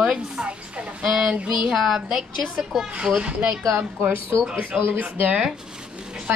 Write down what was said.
And we have like just a cooked food, like of course soup is always there.